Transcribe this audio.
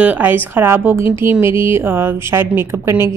Eyes ख़राब हो गई थी मेरी, शायद मेकअप करने की।